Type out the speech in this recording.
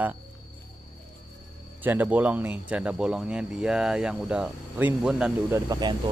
Janda bolong nih, janda bolongnya dia yang udah rimbun dan udah dipakai.